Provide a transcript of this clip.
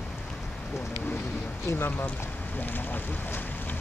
Innan man.